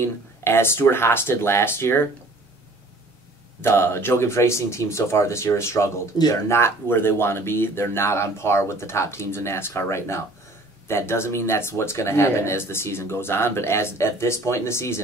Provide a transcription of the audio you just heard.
As Stewart Haas did last year, the Joe Gibbs Racing team so far this year has struggled. Yeah. They're not where they want to be. They're not on par with the top teams in NASCAR right now. That doesn't mean that's what's going to happen as the season goes on, but as at this point in the season,